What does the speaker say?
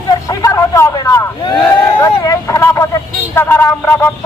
শিকার হতে হবে না। যদি এই খেলাফতের চিন্তাধারা আমরা।